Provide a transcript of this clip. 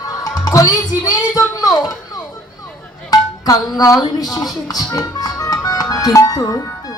কলি জীবের জন্য কাঙ্গাল বেশি এসেছে, কিন্তু।